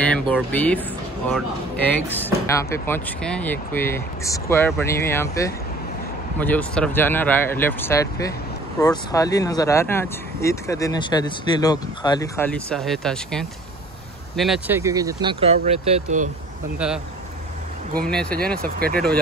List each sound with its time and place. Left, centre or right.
0.0 s speech: centre
1.9 s speech: centre; by 16.3 s right
16.7 s speech: centre
18.0 s speech: centre
18.6 s speech: right